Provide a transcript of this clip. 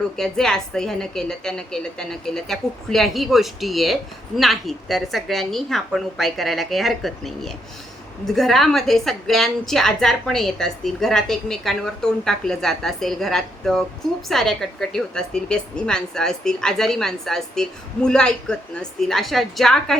डोक्यात जे असतं, ह्यानं केलं, त्यानं केलं, त्यानं केलं, त्या कुठल्याही गोष्टी येत नाहीत. तर सगळ्यांनी हा पण उपाय करायला काही हरकत नाही आहे. घरामध्ये सगळ्यांचे आजारपण येत असतील, घरात एकमेकांवर तोंड टाकलं जात असेल, घरात खूप साऱ्या कटकटी होत असतील, व्यसनी माणसं असतील, आजारी माणसं असतील, मुलं ऐकत नसतील, अशा ज्या काही